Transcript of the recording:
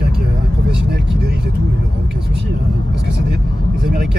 Un professionnel qui dirige et tout, il n'aura aucun souci, hein, parce que c'est des Américains.